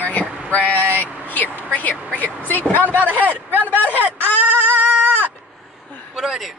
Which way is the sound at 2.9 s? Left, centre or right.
Right.